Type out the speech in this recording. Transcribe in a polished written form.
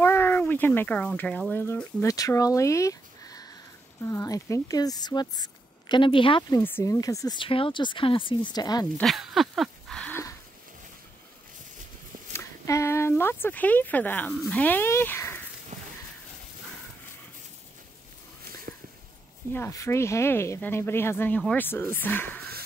Or we can make our own trail, literally. I think is what's going to be happening soon, because this trail just kind of seems to end. And lots of hay for them, hey? Yeah, free hay if anybody has any horses.